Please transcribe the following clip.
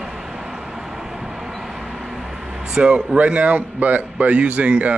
So right now, by using